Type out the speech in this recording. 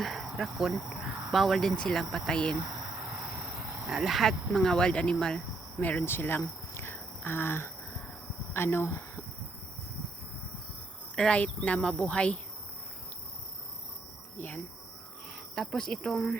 Raccoon, bawal din silang patayin. Lahat mga wild animal, meron silang right na mabuhay. Yan. Tapos itong